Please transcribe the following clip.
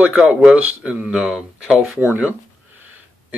Like out west in California.